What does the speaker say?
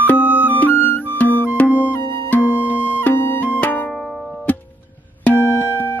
(no speech)